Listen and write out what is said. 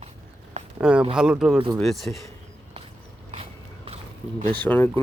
ভালো টমেটো পেয়েছি, বেশ অনেকগুলো।